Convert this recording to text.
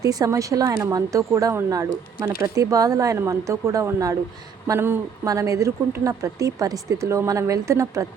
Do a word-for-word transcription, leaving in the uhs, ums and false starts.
ప్రతి సమస్యలో ఆయన మనతో కూడా ఉన్నాడు. మన ప్రతి బాధలో ఆయన మనతో కూడా ఉన్నాడు. మనం మనం ఎదుర్కొంటున్న ప్రతి పరిస్థితిలో, మనం వెళ్తున్న ప్రతి.